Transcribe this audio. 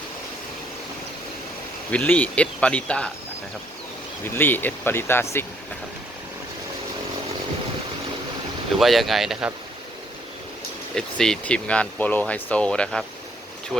วิลลี่เอสปาริต้านะครับ วิลลี่เอสปาริต้าซิ่งนะครับ หรือว่ายังไงนะครับ FC ทีมงานโปโลไฮโซนะครับ ช่วย